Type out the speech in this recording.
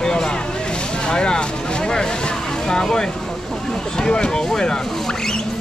对啦，来啦，2尾、3尾、4尾、5尾啦。